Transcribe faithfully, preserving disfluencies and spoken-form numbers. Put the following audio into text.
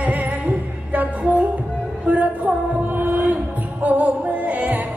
นจะทุกข์ระทม โอ้แม่